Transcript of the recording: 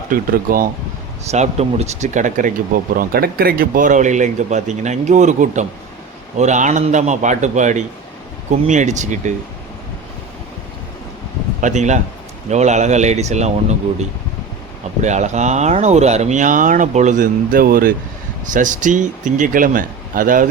சாப்பிட்டுக்கிட்டு இருக்கோம். சாப்பிட்டு முடிச்சுட்டு கடற்கரைக்கு போகிறோம். கடற்கரைக்கு போகிற வழியில் இங்கே பார்த்தீங்கன்னா இங்கே ஒரு கூட்டம், ஒரு ஆனந்தமாக பாட்டு பாடி கும்மி அடிச்சுக்கிட்டு பார்த்தீங்களா எவ்வளோ அழகாக லேடிஸ் எல்லாம் ஒன்று கூடி அப்படி அழகான ஒரு அருமையான பொழுது. இந்த ஒரு சஷ்டி திங்கக்கிழமை, அதாவது.